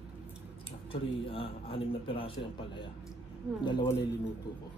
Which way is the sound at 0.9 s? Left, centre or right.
Centre.